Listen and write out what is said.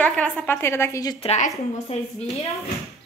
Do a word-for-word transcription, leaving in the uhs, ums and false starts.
Aquela sapateira daqui de trás, como vocês viram.